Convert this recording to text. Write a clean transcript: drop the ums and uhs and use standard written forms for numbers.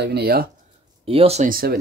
Qaybinayaa iyo sin 7.